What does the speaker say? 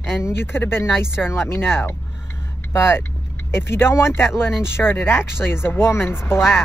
And you could have been nicer and let me know. But if you don't want that linen shirt, it actually is a woman's blouse.